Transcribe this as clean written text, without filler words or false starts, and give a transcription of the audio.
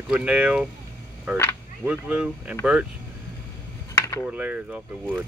Liquid nail or wood glue and birch tore layers off the wood.